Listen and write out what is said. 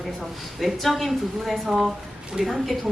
그래서 외적인 부분에서 우리가 함께.